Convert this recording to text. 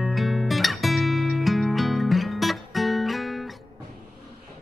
(no speech)